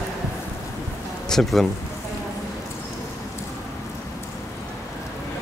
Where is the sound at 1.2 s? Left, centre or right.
Centre.